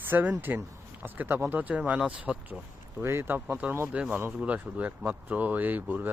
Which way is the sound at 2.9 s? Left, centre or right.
Right.